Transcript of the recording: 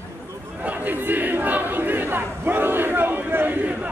Традиційна родина! Велика Україна!